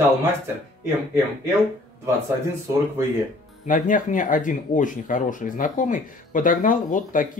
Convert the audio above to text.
Metalmaster MML 2140VE. На днях мне один очень хороший знакомый подогнал вот такие